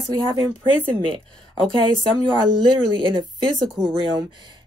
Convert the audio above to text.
We have imprisonment, okay? Some of you are literally in the physical realm.